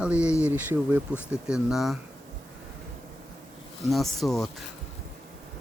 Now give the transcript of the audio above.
Але я її вирішив випустити на сот.